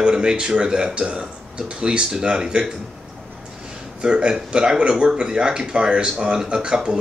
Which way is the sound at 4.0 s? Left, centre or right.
Centre.